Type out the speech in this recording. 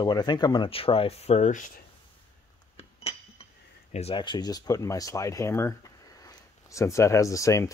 So what I think I'm going to try first is actually just putting my slide hammer, since that has the same